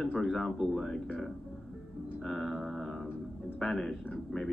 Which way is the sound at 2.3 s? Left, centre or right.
Centre.